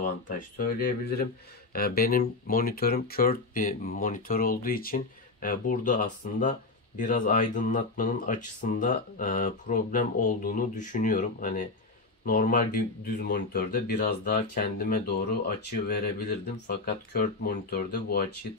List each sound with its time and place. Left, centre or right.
0.0 s speech: left